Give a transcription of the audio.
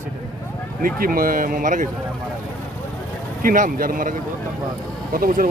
কি মারা গেছে? কি নাম যার মারা গেছে? কত বছর?